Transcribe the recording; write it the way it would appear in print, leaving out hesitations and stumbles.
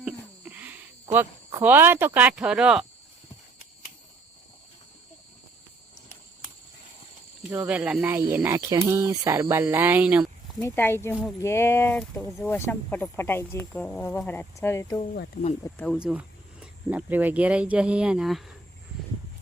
કોક ખો તો કાઠો રો. જો વેલા નાઈએ નાખ્યો હી સારબાર લાઈન. મેં તો આવી હું ઘેર, તો જો સમ ફટોફટ આવી જઈ કે વહરાત સરે તો આ તમને બતાવું. જો અને આપણે ઘેર આવી જઈએ અને.